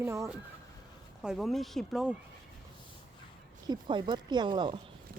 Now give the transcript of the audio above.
พี่น้อง ข่อยบ่มีคลิปลง คลิปข่อยเบิดเกลี้ยงแล้ว